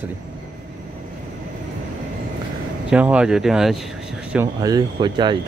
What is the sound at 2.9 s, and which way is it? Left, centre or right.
Speech, centre.